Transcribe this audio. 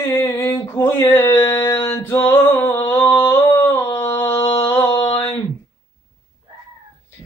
Kujtoj.